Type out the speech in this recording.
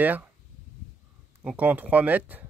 Donc en 3 mètres.